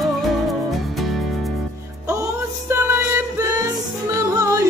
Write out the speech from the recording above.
Ostala je pesma moja.